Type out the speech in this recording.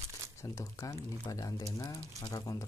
Sentuhkan ini pada antena, maka kontrol.